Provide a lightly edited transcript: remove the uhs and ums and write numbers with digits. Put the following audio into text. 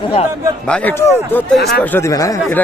ভাই একটু তথ্য স্পষ্ট দিবেন, হ্যাঁ এটা।